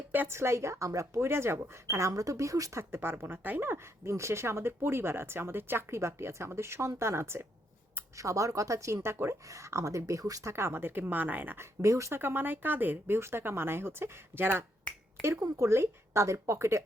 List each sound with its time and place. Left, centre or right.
0.1 s a woman's voice: right
0.3 s speech: right
2.9 s speech: right
8.1 s speech: right
9.4 s speech: right
10.5 s speech: right
12.2 s speech: right
15.2 s speech: right